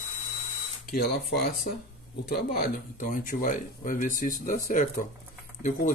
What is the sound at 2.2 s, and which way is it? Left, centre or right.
Speech, left.